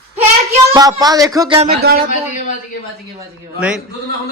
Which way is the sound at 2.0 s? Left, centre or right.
Left.